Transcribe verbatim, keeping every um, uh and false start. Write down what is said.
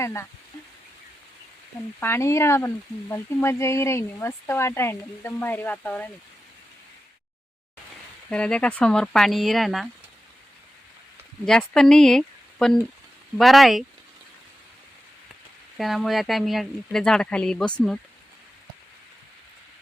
ना पण पाणी राहणार, पण भलती मजा येई राहिनी, मस्त वाटाय, एकदम भारी वातावरण आहे. तर देखा समोर पाणी येई ना, जास्त नाही आहे पण बरं आहे. त्यामुळे आता आम्ही इकडे झाडाखाली बसून.